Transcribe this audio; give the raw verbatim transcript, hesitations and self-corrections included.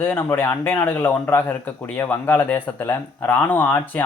நம்மளுடைய அண்டை நாடுகளில் ஒன்றாக இருக்கக்கூடிய வங்காள தேசத்தில் இராணுவ ஆட்சி.